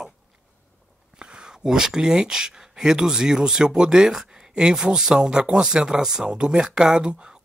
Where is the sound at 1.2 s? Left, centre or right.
Centre.